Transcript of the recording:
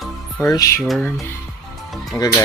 For sure. Magagaya.